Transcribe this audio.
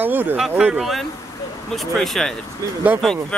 I will do. Okay, Ryan. Much appreciated. No problem.